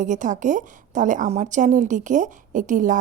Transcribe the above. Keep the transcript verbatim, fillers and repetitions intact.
লেগে থাকে তাহলে আমার চ্যানেলটিকে একটি লাইক।